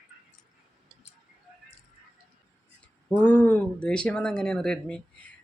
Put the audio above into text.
ഓ, ദേഷ്യം വന്ന അങ്ങനെയാണ് റെഡ്മി.